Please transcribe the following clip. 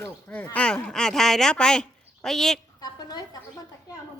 ถ่ายแล้วไป ไปอีก กลับไปเลยกลับไปบ้านตะแก้ว.